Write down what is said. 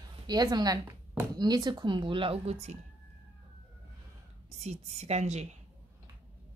Yazi mngani, ngithi khumbula ukuthi sithi kanje.